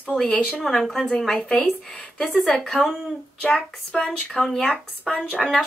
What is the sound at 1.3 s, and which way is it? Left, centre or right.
A woman's voice, centre.